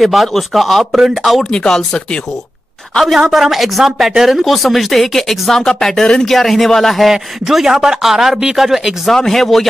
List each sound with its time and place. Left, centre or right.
0.0 s speech: centre
1.5 s speech: centre
3.2 s speech: centre
7.1 s speech: centre
9.1 s speech: centre